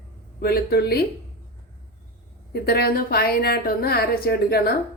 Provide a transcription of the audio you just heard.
വെളുത്തുള്ളി ഇത്രയൊന്ന് ഫൈനായിട്ടൊന്ന് അരച്ചെടുക്കണം.